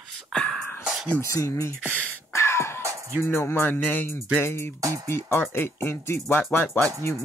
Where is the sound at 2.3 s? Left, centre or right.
Left.